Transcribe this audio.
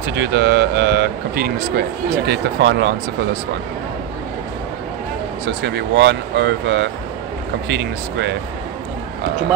To do the completing the square to get the final answer for this one. So it's going to be 1 over completing the square.